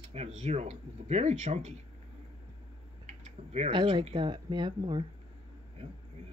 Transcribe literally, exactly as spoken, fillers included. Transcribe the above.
I have zero. Very chunky. Very I like chunky. that. May I have more? Yeah.